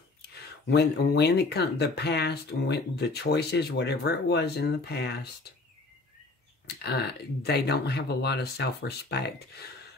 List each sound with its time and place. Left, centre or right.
0.3 s speech: left
6.8 s speech: left